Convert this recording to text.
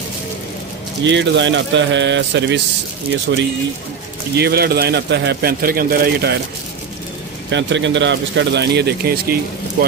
ये डिज़ाइन आता है सर्विस, ये सॉरी ये वाला डिज़ाइन आता है पैंथर के अंदर है ये टायर। पैंथर के अंदर आप इसका डिज़ाइन ये देखें, इसकी।